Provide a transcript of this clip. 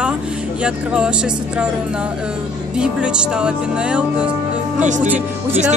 Я открывала в 6 утра ровно Библию, читала Пенуэл, то есть, ну, То есть ты